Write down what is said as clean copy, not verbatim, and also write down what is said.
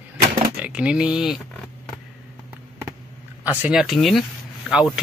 Kayak gini nih, AC-nya dingin, Audi.